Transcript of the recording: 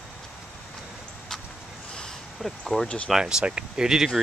What a gorgeous night. It's like 80 degrees.